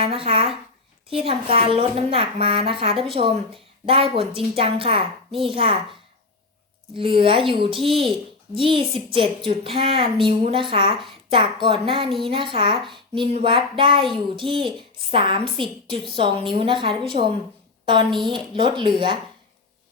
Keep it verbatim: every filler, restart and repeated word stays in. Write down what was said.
นะคะ ที่ทำการลดน้ำหนักมานะคะท่านผู้ชมได้ผลจริงจังค่ะ นี่ค่ะ เหลืออยู่ที่ ยี่สิบเจ็ดจุดห้า นิ้วนะคะ จากก่อนหน้านี้นะคะ นินวัดได้อยู่ที่ สามสิบจุดสอง นิ้วนะคะท่านผู้ชม ตอนนี้ลดเหลือ